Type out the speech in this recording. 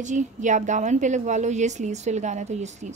जी। ये आप दामन पे लगवा लो, ये स्लीव्स पे लगाना है तो ये स्लीव्स।